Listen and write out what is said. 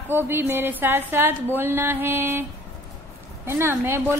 आपको भी मेरे साथ साथ बोलना है, है ना। मैं बोल।